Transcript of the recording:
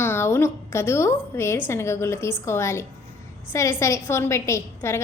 అవును కదూ, వేరుశనగ గుళ్ళు తీసుకోవాలి. సరే సరే, ఫోన్ పెట్టేయ్ త్వరగా.